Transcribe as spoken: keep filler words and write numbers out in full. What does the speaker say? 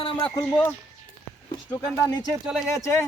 আমরা খুলবো, টোকেনটা নিচে চলে গেছে।